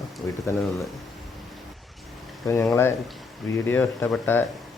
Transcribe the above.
വീട്ടിൽ തന്നെ നിന്ന്. അപ്പോൾ ഞങ്ങളെ വീഡിയോ ഇഷ്ടപ്പെട്ട.